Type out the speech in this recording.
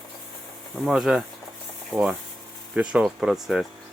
Ну, може, о, пішов процес.